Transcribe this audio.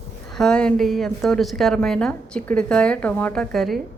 Hi అండి, ఎంతో రుచికరమైన చిక్కుడుకాయ టమాటా కర్రీ.